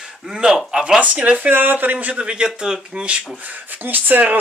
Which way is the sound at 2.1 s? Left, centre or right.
Right.